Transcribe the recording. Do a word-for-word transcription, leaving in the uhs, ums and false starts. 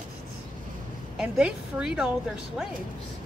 And they freed all their slaves.